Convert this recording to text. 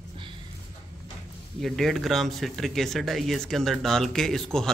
ये 1.5 ग्राम citric acid है, ये इसके अंदर डाल के इसको।